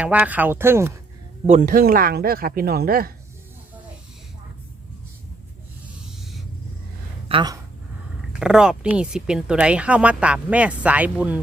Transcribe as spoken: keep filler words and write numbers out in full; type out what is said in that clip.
ว่าเขาทึ่ง บุญทึ่งลางเด้อค่ะ พี่น้องเด้อ เอา รอบนี้สิเป็นตัวใดเข้ามาตามแม่สายบุญ